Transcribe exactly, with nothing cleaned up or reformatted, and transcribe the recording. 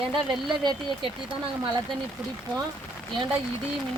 ஏன்டா வெள்ளை வேட்டியை கட்டி தான் நாங்கள் மழை தண்ணி பிடிப்போம். ஏன்டா இடி மின்.